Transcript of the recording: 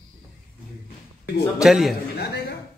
चलिए।